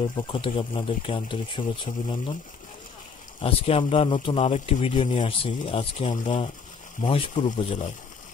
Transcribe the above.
পক্ষ থেকে আপনাদেরকে আন্তরিক শুভেচ্ছা অভিনন্দন। আজকে আমরা নতুন আরেকটি ভিডিও নিয়ে আসছি। আজকে আমরা মহেশপুর উপজেলায়।